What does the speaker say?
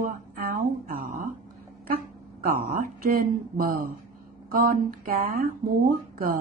Áo đỏ cắt cỏ trên bờ, con cá múa cờ.